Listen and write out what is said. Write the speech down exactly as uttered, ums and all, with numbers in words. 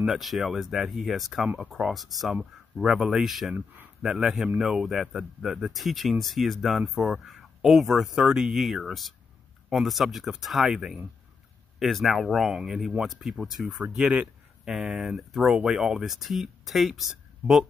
Nutshell is that he has come across some revelation that let him know that the, the, the teachings he has done for over thirty years on the subject of tithing is now wrong, and he wants people to forget it and throw away all of his te- tapes, books.